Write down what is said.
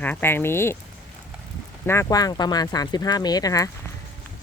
แปลงนี้ หน้ากว้างประมาณ 35 เมตรนะคะ